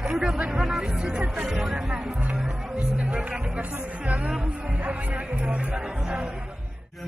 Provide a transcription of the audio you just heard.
Rudo, ve 12:30 tady budeme.